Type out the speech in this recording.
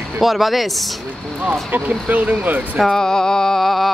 What about this? Oh, fucking building works. Oh.